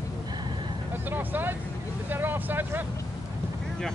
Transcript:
That's an offside? Is that an offside, ref? Yeah.